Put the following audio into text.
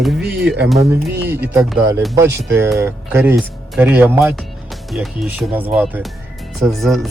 MNV і так далі. Бачите, Корея мать, як її ще назвати, це